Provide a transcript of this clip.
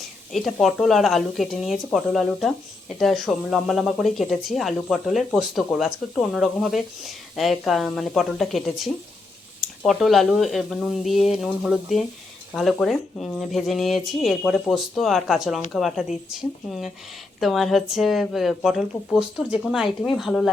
এটা পটল আর আলু কেটে নিয়েছি। পটল আলুটা এটা লম্বা লম্বা করেই কেটেছি। আলু পটলের পোস্ত করবো আজকে, একটু অন্যরকমভাবে মানে পটলটা কেটেছি। পটল আলু নুন দিয়ে, নুন হলুদ দিয়ে ভালো করে ভেজে নিয়েছি। এরপরে পোস্ত আর কাঁচা লঙ্কা বাটা দিচ্ছি। তোমার হচ্ছে পটল পোস্তর যে কোনো আইটেমই ভালো লাগে।